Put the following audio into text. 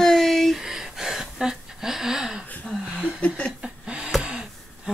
Bye.